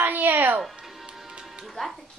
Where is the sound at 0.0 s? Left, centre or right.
Right.